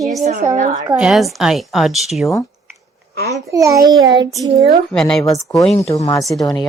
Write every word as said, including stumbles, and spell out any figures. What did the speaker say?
As I urged you As I urge you when I was going to Macedonia.